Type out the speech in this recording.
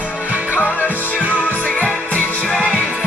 Colored shoes, the empty trains.